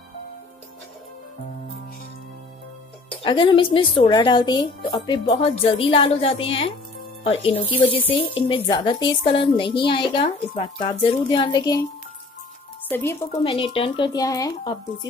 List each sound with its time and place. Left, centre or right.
3.2 s speech: centre
12.8 s speech: centre
13.5 s speech: left